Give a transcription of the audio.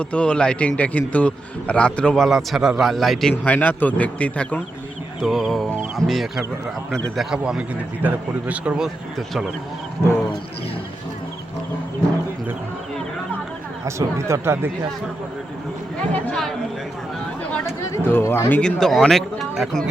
তো লাইটিংটা কিন্তু রাত্রবেলা ছাড়া লাইটিং হয় না, তো দেখতেই থাকুন। তো আমি এখানে আপনাদের দেখাবো, আমি কিন্তু ভিতরে পরিবেশ করব। তো চলো, তো দেখুন, আসো ভিতরটা দেখে আসো। তো আমি কিন্তু অনেক এখন।